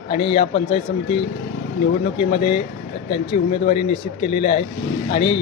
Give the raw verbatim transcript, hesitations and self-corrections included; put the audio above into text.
आणि या पंचायत समिती निवडणुकीमध्ये त्यांची उमेदवारी निश्चित केलेली आहे आणि.